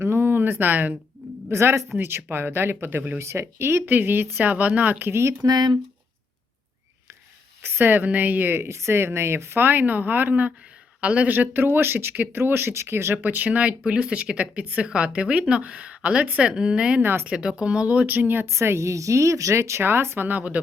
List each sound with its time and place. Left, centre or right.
0.0 s a sound: right
1.5 s speech: right
5.5 s speech: right
7.6 s speech: right
17.0 s speech: right
17.2 s speech: centre
18.4 s speech: right